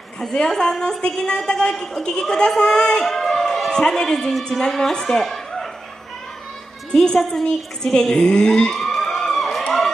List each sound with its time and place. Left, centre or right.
0.2 s a woman's voice: centre
3.1 s a sound: centre
3.7 s a woman's voice: centre
7.2 s a woman's voice: centre
7.4 s a woman's voice: centre
8.7 s police car: centre